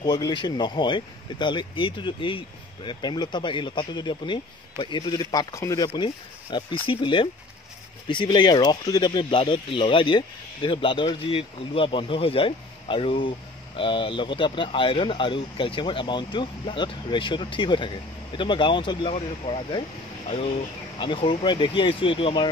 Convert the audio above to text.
কোৱাগুলেশ্যন নহয়, তেতিয়াহ'লে এই প্ৰেমলতা বা এই লতাটো যদি আপুনি বা এইটো যদি পাতখন যদি আপুনি পিচি পেলাই ইয়াৰ ৰসটো যদি আপুনি ব্লাডত লগাই দিয়ে, তেতিয়াহ'লে ব্লাডৰ যি ওলোৱা বন্ধ হৈ যায় আৰু লগতে আপোনাৰ আইৰণ আৰু কেলছিয়ামৰ এমাউণ্টটো ব্লাডত ৰেচিঅ'টো ঠিক হৈ থাকে। এইটো আমাৰ গাঁও অঞ্চলবিলাকত এইটো কৰা যায় আৰু আমি সৰুৰ পৰাই দেখি আহিছোঁ এইটো আমাৰ।